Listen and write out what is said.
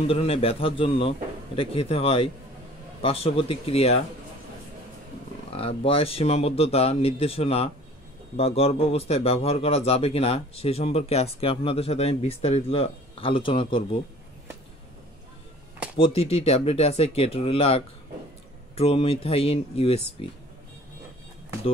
ধরনের ব্যথার জন্য এটা খেতে হয়, পার্শ্ব প্রতিক্রিয়া, বয়স সীমাবদ্ধতা, নির্দেশনা বা গর্ভাবস্থায় ব্যবহার করা যাবে কিনা সেই সম্পর্কে আজকে আপনাদের সাথে আমি বিস্তারিত আলোচনা করব। প্রতিটি ট্যাবলেটে আছে কেটোরোলাক ট্রোমিথাইন ইউএসপি।